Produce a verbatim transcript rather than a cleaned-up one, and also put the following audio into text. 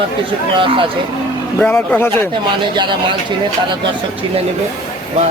কিছু ক্রস আছে। ব্রাহ্মা ক্রস আছে। মানে যারা মাল চিনে তারা দর্শক চিনে নেবে বা।